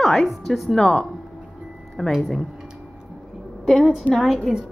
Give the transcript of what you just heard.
Nice, just not amazing. Dinner tonight is